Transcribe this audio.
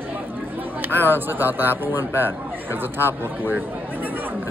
I honestly thought the apple went bad because the top looked weird.